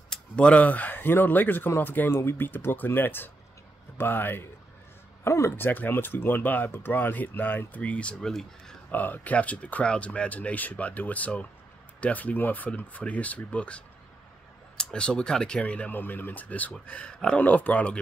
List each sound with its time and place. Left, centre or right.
0.1 s speech: centre; by 5.7 s left
5.7 s speech: left; by 8.7 s centre
8.9 s speech: left